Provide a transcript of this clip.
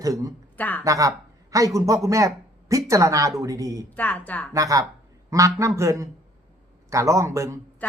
ถึง จ้ะ นะครับ ให้คุณพ่อคุณแม่พิจารณาดูดี จ้าจ้า ๆนะครับ มักนำเพิ่นกะลองเบิง จ้